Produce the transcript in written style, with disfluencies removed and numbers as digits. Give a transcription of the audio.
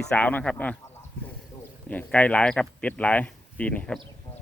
สาวนะครับเนาะ นี่ไก่หลายครับเป็ดหลายปีนี้ครับ